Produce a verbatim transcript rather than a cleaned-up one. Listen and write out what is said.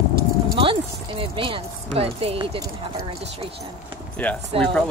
Months in advance, but they didn't have our registration. Yeah, so. We probably.